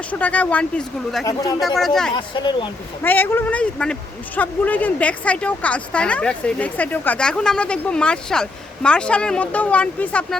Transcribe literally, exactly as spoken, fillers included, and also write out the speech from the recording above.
পাঁচশো টাকায় ওয়ান পিসগুলো দেখেন, চিন্তা করা যায়? মার্শালের ওয়ান পিস। ভাই, এগুলো মনে হয় মানে সবগুলোই কিন্তু ব্যাক সাইডেও কাজ, তাই না? হ্যাঁ, back side এও। ব্যাক সাইডেও কাজ। এখন আমরা দেখবো মার্শাল। মার্শালের মধ্যেও ওয়ান পিস আপনার।